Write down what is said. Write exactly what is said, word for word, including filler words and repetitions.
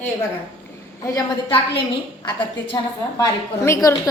हे बघा, ह्याच्यामध्ये टाकले मी. आता ते छान असं बारीक करून घेते. मी करतो.